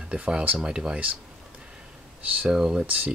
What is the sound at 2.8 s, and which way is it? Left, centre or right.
Speech, right.